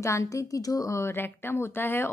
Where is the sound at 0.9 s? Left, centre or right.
Left.